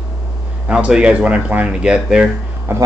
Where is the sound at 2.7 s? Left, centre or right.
Right.